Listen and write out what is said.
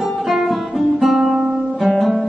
(no speech)